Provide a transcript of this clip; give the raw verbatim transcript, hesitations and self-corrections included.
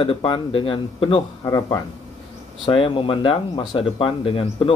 Depan dengan penuh harapan. Saya memandang masa depan dengan penuh.